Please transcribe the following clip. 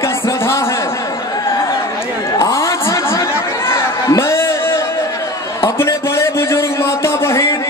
का श्रद्धा है। आज मैं अपने बड़े बुजुर्ग माता बहन।